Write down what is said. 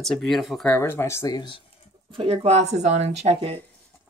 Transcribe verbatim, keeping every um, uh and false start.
It's a beautiful card. Where's my sleeves? Put your glasses on and check it.